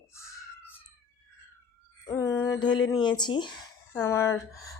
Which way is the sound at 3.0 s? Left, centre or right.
Centre.